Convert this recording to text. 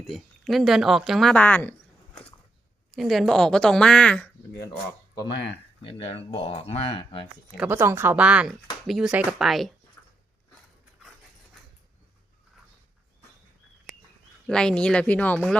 เงินเดือนออกจั่งมาบ้าน เงินเดือนบ่ออกบ่ต้องมา เงินเดือนออกบ่มา เงินเดือนบ่ออกมา ว่าจั่งซี้ ก็บ่ต้องเข้าบ้าน ไปอยู่ไสก็ไป ไล่หนีแล้วพี่น้อง มึง